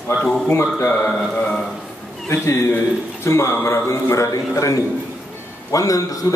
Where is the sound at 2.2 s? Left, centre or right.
Left.